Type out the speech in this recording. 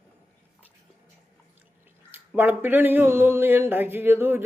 വളപ്പിലാണെങ്കിൽ ഒന്നൊന്നും ഞാൻ ഉണ്ടാക്കിയതും.